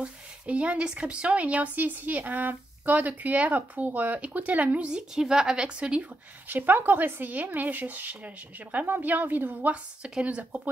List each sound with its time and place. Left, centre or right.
0.0 s speech: right
5.1 s speech: centre
6.4 s speech: right
10.0 s speech: right